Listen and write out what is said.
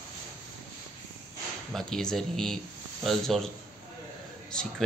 बाकी ये ज़री पर्ल्स और सीक्वेंस।